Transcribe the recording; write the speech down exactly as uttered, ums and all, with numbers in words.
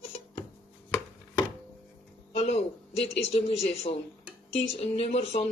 Hallo, dit is de Musefoon. Kies een nummer van.